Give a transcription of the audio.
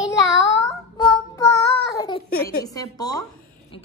Y la O, po. Ahí dice po.